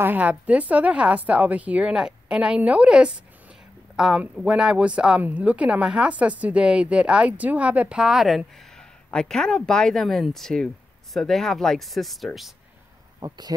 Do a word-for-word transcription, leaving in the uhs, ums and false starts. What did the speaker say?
I have this other hosta over here, and I and I noticed um, when I was um, looking at my hostas today that I do have a pattern. I kind of buy them in two, so they have like sisters. Okay.